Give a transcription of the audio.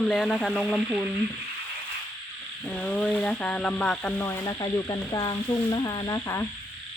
แล้วนะคะน้องลำพูน เอ้ยนะคะลำบากกันหน่อยนะคะ อยู่กันกลางทุ่งนะคะนะคะ